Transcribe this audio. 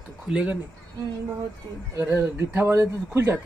तो खुलेगा नहीं। बहुत ही। अगर गिट्ठा वाले तो खुल जाता।